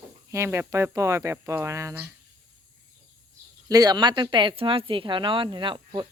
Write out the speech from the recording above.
แฮงแบบปล่อยๆ แบบปอนะ เหลือมาตั้งแต่สมาสีขาวนอนเนาะ